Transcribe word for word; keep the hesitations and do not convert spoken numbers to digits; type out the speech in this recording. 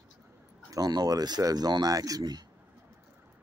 Don't know what it says. Don't ask me.